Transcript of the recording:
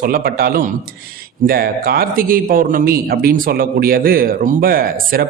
சொல்லப்பட்டாலும் இந்த கார்த்திகை பௌர்ணமி அப்படின்னு சொல்லக்கூடியது ரொம்ப சிறப்பு.